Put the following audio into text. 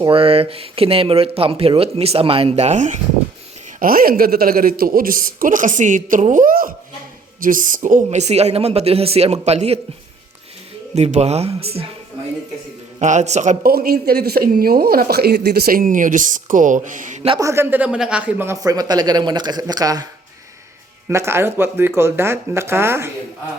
For Kinemerut Pampirut, Miss Amanda. Ay, ang ganda talaga rito. Oh, Diyos ko, nakasitro. Diyos ko, oh, may CR naman. Ba't di na sa CR magpalit? Di ba? Mainit kasi doon. Ah, at saka, oh, ang init niya dito sa inyo. Napakainit dito sa inyo. Diyos ko. Napakaganda naman ng aking mga frame at talaga naman naka, ano, what do we call that? Naka,